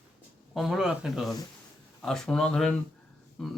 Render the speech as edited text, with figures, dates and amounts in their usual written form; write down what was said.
কম হলেও লাখ টাকা হবে। আর সোনা ধরেন।